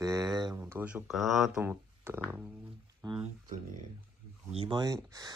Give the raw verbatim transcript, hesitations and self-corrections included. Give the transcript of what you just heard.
て、もうどうしよっかなと思った。本当に。にまん円。